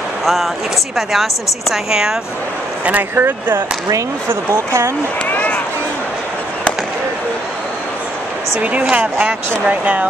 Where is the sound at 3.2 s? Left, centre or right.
Right.